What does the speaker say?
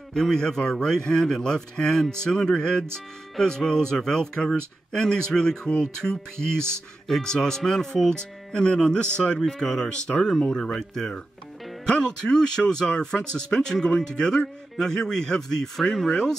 Then we have our right hand and left hand cylinder heads, as well as our valve covers, and these really cool two-piece exhaust manifolds. And then on this side, we've got our starter motor right there. Panel 2 shows our front suspension going together. Now here we have the frame rails.